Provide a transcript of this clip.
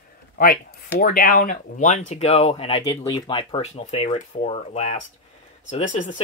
All right, 4 down, 1 to go, and I did leave my personal favorite for last. So this is the